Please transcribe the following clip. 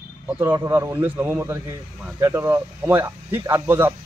17, 18 আৰু 19 নৱেম্বৰ তাৰিখে থিয়েটাৰৰ সময় ঠিক 8 বজাত।